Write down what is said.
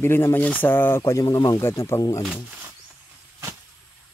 Bili naman yan sa kanyang mga manggat na pang ano.